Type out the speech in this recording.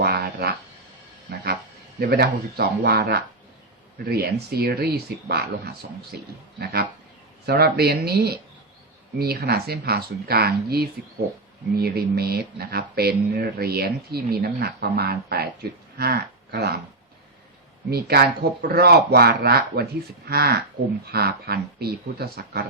วาระ นะครับในบรรดา 62 วาระ เหรียญซีรีส์10 บาทโลหะ2สีนะครับสำหรับเหรียญนี้ มีขนาดเส้นผ่าศูนย์กลาง 26 มิลลิเมตรนะครับเป็นเหรียญที่มีน้ำหนักประมาณ 8.5 กรัม มีการครบรอบวาระวันที่ 15 กุมภาพันธ์ ปีพุทธศัก